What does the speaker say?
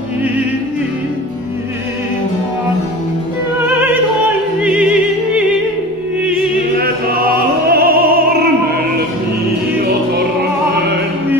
Talor nel mio tormento.